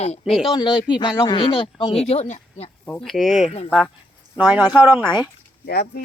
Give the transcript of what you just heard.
นี่ ต้นเลยพี่มาลงนี้เลยลงนี้เยอะเนี่ย โอเคไปหน่อยหน่อยเข้าร่องไหน เดี๋ยวพี่